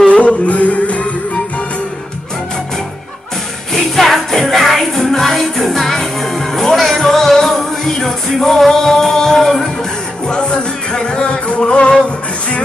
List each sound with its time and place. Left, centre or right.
0.1 s music: left
3.9 s music: centre
10.2 s music: left